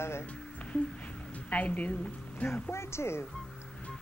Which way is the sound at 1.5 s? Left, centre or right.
Left.